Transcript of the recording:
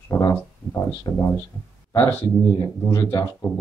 Щораз далі, далі. Перші дні дуже тяжко.